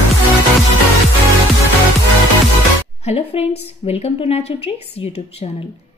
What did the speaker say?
Hello friends, welcome to Nacho Tricks YouTube channel.